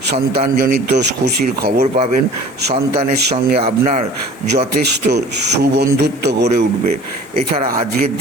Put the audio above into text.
সন্তানজনিত খুশির খবর পাবেন। সন্তানের সঙ্গে আপনার যথেষ্ট সুবন্ধুত্ব গড়ে উঠবে। এছাড়া আজকের